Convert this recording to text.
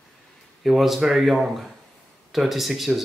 He was very young, 36 years